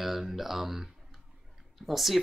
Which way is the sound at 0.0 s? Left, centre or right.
Centre.